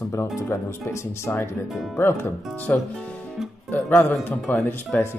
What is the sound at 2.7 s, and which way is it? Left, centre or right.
Speech, left.